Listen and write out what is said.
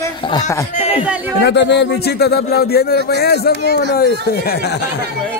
Y no, también el bichito está aplaudiendo. Pues eso, mono.